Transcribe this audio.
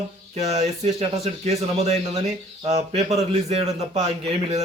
SC ST atrocity case నమోదైందని paper release చేయడం తప్ప ఇంకేమీ లేదు.